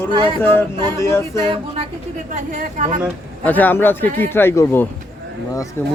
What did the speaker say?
গরু আছে, নলি আছে। আচ্ছা, আমরা আজকে কি ট্রাই করব? আজকে।